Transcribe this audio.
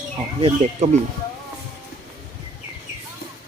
ของเล่นเด็กก็มี